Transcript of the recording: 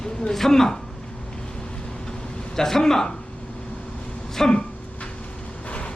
3만. 자, 3만. 3.